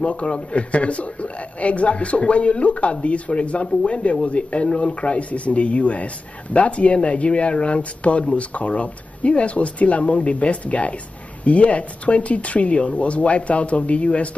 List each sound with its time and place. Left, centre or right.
0.0 s a man's voice: left